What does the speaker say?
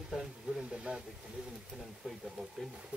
Sometimes during the night they can even penetrate about 22.